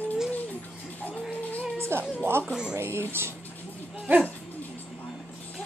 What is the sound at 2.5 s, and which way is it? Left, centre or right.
Speech, centre.